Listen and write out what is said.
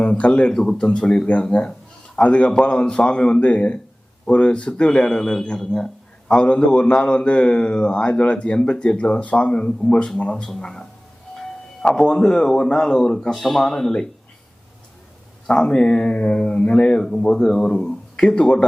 கல் எடுத்து கொடுத்தேன்னு சொல்லியிருக்காருங்க. அதுக்கப்புறம் வந்து சுவாமி வந்து ஒரு சித்து விளையாடலில் இருக்காருங்க. அவர் வந்து ஒரு நாள் வந்து 1988 வந்து சுவாமி வந்து கும்பாபிஷேகம் பண்ணணும்னு சொன்னாங்க. அப்போ வந்து ஒரு நாள் ஒரு கஷ்டமான நிலை, சாமி நிலையாக இருக்கும்போது ஒரு கீத்து கோட்டை.